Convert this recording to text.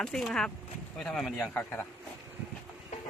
ซิ่งนะครับ เฮ้ยทำไมมันเอียงคักแค่ละ